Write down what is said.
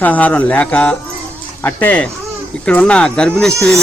ఆహారం లేక అట్టే ఇక్కడ ఉన్న గర్భిణీ స్త్రీలు.